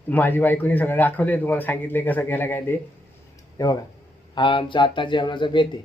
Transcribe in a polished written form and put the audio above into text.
माझी बायकोनी सगळं दाखवलंय तुम्हाला, सांगितलंय कसं केलं काय ते. हे बघा, हा आमचा आता जेवणाचा बेत आहे.